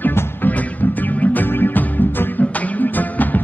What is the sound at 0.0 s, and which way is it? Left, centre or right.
Music, left.